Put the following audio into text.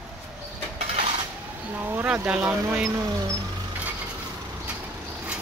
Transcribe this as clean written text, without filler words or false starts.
La Oradea, la noi nu.